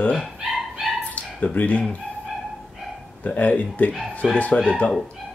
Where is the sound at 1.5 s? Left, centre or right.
Left.